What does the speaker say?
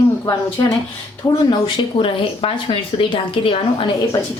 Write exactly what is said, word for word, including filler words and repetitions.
મૂકવાનું છે અને થોડું નવશેકું રહે પાંચ મિનિટ સુધી ઢાંકી દેવાનું અને એ પછી.